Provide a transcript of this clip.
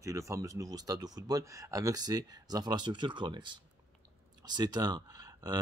Qui est le fameux nouveau stade de football avec ses infrastructures connexes. C'est un